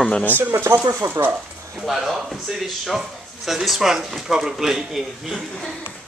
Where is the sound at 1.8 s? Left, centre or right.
Centre.